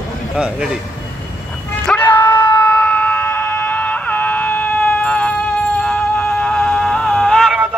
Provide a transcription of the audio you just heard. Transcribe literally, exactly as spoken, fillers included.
হ্যাঁ, রেডি।